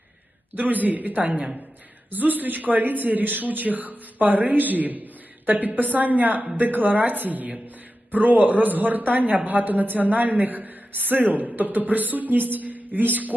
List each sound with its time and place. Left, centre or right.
0.5 s a woman's voice: right